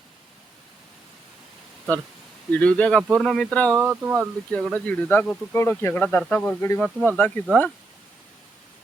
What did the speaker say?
तर व्हिडिओ द्या का पूर्ण मित्र हो, तुम्हाला खेकडा व्हिडिओ दाखवतो. केवढं खेकडा धरता बरगडी मग तुम्हाला दाखवतो. हा.